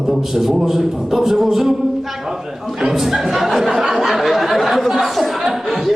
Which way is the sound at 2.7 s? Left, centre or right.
Centre.